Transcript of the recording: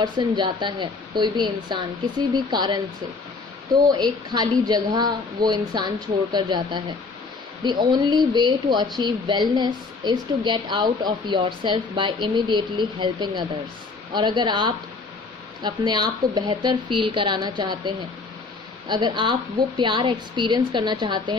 Person जाता है, कोई भी इंसान किसी भी कारण से, तो एक खाली जगह वो इंसान छोड़कर जाता है। The only way to achieve wellness is to get out of yourself by immediately helping others. और अगर आप अपने आप को बेहतर फील कराना चाहते हैं, अगर आप वो प्यार एक्सपीरियंस करना चाहते हैं।